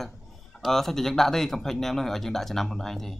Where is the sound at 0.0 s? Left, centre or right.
Centre.